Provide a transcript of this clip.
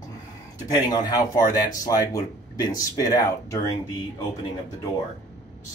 depending on how far that slide would have been spit out during the opening of the door.